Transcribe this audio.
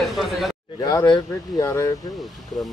जा रहे थे कि आ रहे थे, उसी क्रम।